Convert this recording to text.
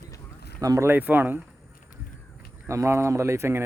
നമ്മുടെ ലൈഫാണ്, നമ്മളാണ് നമ്മുടെ ലൈഫ് എങ്ങനെ.